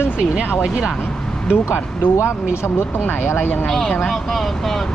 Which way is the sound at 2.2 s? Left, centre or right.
Left.